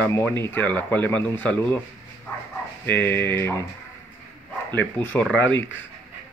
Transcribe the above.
Moni, que a la cual le mando un saludo, le puso Radix.